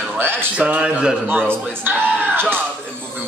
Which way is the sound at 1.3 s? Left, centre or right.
Right.